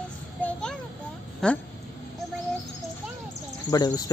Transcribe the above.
हाँ? बड़े उस।